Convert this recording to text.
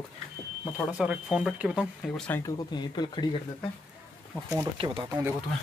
मैं थोड़ा सा फ़ोन रख के बताऊँ एक बार, साइकिल को तो यहीं पर खड़ी कर देते हैं, मैं फ़ोन रख के बताता हूँ। देखो तुम्हें।